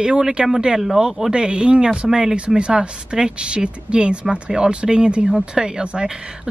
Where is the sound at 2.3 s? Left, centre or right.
Right.